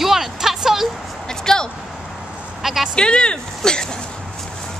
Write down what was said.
You want to tussle? Let's go. I got some. Get him!